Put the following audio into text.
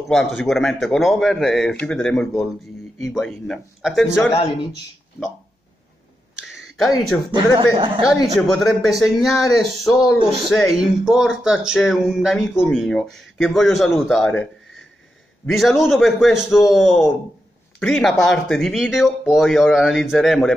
Quanto sicuramente con over e rivedremo il gol di Higuain. Attenzione. Kalinic? No. Kalinic potrebbe segnare solo se in porta c'è un amico mio che voglio salutare. Vi saluto per questa prima parte di video, poi ora analizzeremo le